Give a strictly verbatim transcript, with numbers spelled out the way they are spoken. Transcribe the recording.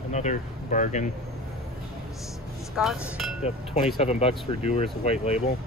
Another bargain. Scotch. Yep, twenty-seven bucks for Dewar's White Label.